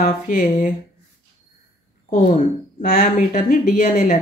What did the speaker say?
Of a cone. డయామీటర్ని D అనే.